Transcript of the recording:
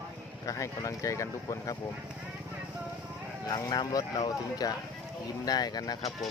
ก็ให้กำลังใจกันทุกคนครับผม หลังน้ำลดเราถึงจะยิ้มได้กันนะครับผม